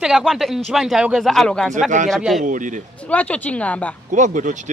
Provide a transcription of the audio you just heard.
Kuba nkimanyi nti ayogeza arrogance, tategeera bya. Lwaki okiŋŋamba? Kuba gwe.